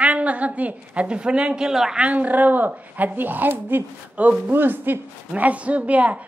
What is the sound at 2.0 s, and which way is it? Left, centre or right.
A woman's voice, right.